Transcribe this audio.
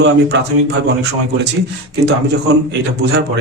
আমি প্রাথমিকভাবে অনেক সময় করেছি, কিন্তু আমি যখন এটা বোঝার পরে।